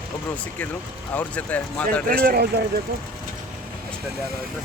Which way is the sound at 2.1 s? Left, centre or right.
Right.